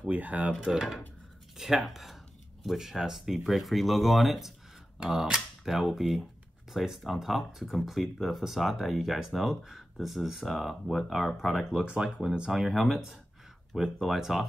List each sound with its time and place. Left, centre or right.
0.1 s speech: right
0.7 s speech: centre
4.9 s speech: centre
11.8 s speech: centre
12.5 s speech: centre